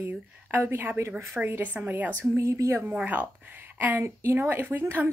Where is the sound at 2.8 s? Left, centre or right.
Right.